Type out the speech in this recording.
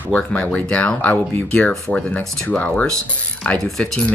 Work my way down. I will be here for the next 2 hours. I do 15